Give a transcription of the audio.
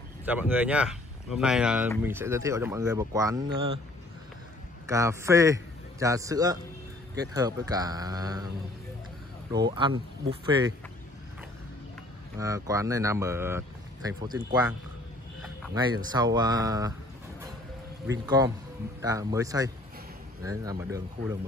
Chào mọi người nha. Hôm nay là mình sẽ giới thiệu cho mọi người một quán cà phê, trà sữa kết hợp với cả đồ ăn buffet. Quán này nằm ở thành phố Tuyên Quang, ngay đằng sau Vincom mới xây. Đấy, nằm ở đường khu đường.